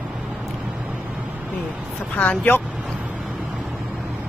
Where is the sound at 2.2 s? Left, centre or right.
Left.